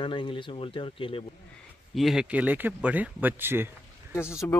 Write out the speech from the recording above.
English में बोलते हैं और केले बोलते हैं। ये है केले के बड़े बच्चे। जैसे सुबह।